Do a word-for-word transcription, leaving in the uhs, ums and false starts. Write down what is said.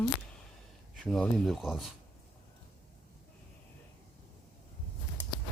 Şunu alayım da kalsın.